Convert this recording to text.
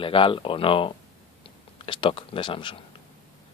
Legal o no stock de Samsung.